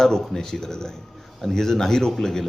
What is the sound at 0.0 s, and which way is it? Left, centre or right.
A man's voice, centre.